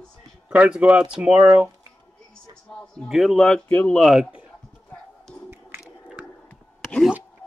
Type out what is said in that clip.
Cards go out tomorrow. Good luck, good luck.